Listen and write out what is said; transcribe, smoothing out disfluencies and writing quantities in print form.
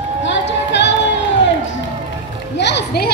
Hunter College. Yes, they